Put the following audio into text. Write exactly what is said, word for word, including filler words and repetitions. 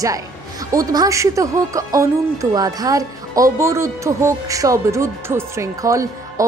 যায়। উদ্ভাসিত হোক অনন্ত আধার, অবরুদ্ধ হোক সব রুদ্ধ শৃঙ্খল।